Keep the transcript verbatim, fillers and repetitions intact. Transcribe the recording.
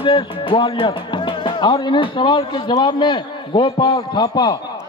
ग्वालियर। और इन्हीं सवाल के जवाब में गोपाल थापा।